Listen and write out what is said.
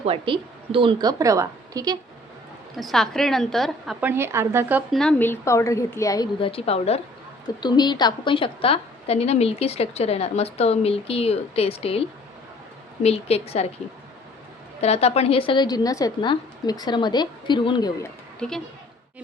वाटी 2 कप रवा. ठीक आहे. साखरेनंतर आपण हे अर्धा कप ना मिल्क पावडर घेतली आहे, दुधाची पावडर. तर तुम्ही टाकू पण शकता, त्यांनी ना मिल्की स्ट्रक्चर येणार, मस्त मिल्की टेस्ट येईल मिल्क केकसारखी. तर आता आपण हे सगळे जिन्नस आहेत ना मिक्सरमध्ये फिरवून घेऊयात. ठीक आहे.